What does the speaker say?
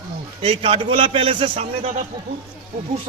এই কাঠগোলা প্যালেসের সামনে দাদা পুকুর, পুকুর।